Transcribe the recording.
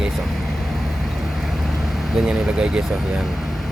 Guys, oh. Doon yan nilagay, guys, oh. Yan.